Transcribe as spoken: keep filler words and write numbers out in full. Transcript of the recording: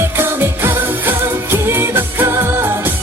Call me, call, call, give a call.